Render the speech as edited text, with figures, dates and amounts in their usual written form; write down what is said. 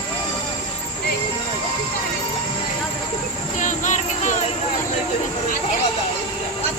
त्या बारक्या भावाला.